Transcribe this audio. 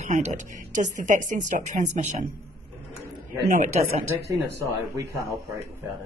Behind it. Does the vaccine stop transmission? Yeah, No, it doesn't. Vaccine aside, we can't operate without it.